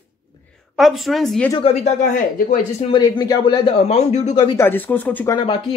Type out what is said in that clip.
अब स्टूडेंट्स ये जो कविता का है, देखो एडजस्टमेंट नंबर 8 में क्या बोला है, the amount due to Kavita, जिसको उसको चुकाना बाकी।